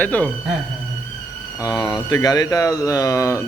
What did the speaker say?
তাই তো? হ্যাঁ হ্যাঁ হ্যাঁ। তো গাড়িটা।